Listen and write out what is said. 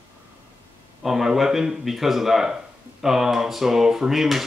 on my weapon because of that. So for me, it makes